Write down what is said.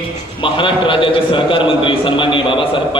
महाराष्ट्र राज्याचे सहकार मंत्री सन्माननीय बाबासाहेब.